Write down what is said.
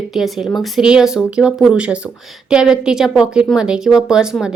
व्यक्ती असेल, मग स्त्री असो किंवा पुरुष असो, त्या व्यक्तीच्या पॉकेटमध्ये किंवा पर्समध्ये.